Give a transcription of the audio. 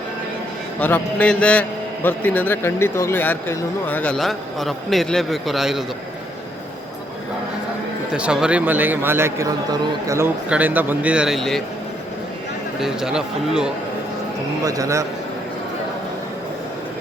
ಅವ್ರ ಅಪ್ಪಣೆ ಇಲ್ಲದೆ ಬರ್ತೀನಿ ಅಂದರೆ ಖಂಡಿತವಾಗ್ಲೂ ಯಾರ ಕೈಲೂ ಆಗಲ್ಲ. ಅವ್ರ ಅಪ್ಪಣೆ ಇರಲೇಬೇಕು ರಾಯರದು. ಮತ್ತು ಶಬರಿಮಲೆಗೆ ಮಾಲೆ ಹಾಕಿರೋಂಥವ್ರು ಕೆಲವು ಕಡೆಯಿಂದ ಬಂದಿದ್ದಾರೆ ಇಲ್ಲಿ. ನೋಡಿ, ಜನ ಫುಲ್ಲು, ತುಂಬ ಜನ.